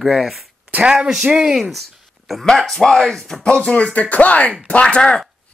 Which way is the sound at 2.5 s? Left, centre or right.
Centre.